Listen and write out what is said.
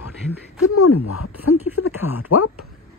Morning. Good morning, Wap. Thank you for the card, Wap.